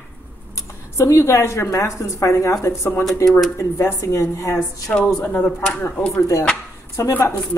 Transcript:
Some of you guys, your masculines finding out that someone that they were investing in has chose another partner over them. Tell me about this.